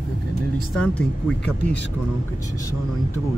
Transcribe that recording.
Perché nell'istante in cui capiscono che ci sono intrusi,